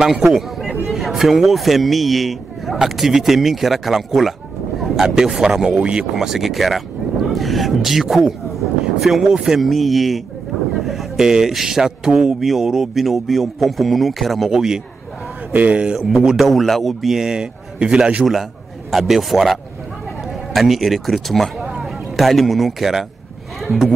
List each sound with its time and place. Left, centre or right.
0.0 s a man's voice: centre
6.1 s speech: centre
15.5 s speech: right
16.0 s a man's voice: centre
18.9 s a man's voice: centre